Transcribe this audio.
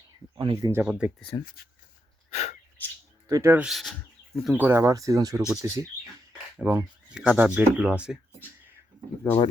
অনেক দিন যাবৎ দেখতেছেন। তো এটার নতুন করে আবার সিজন শুরু করতেছি এবং কাদার ব্রেডগুলো আছে, এগুলো আবার।